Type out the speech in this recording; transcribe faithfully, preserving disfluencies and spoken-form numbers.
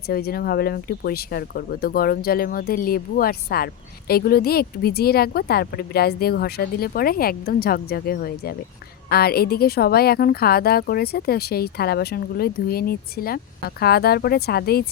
ওই জন্য ভাবলাম একটু পরিষ্কার করব। তো গরম জলের মধ্যে লেবু আর সার্ফ এগুলো দিয়ে একটু ভিজিয়ে রাখবো, তারপরে ব্রাশ দিয়ে ঘষা দিলে পরে একদম ঝকঝকে হয়ে যাবে। আর এদিকে সবাই এখন খাওয়া দাওয়া করেছে, তো সেই থালা বাসনগুলোই ধুয়ে নিচ্ছিলাম। খাওয়া দাওয়ার পরে ছাদেই।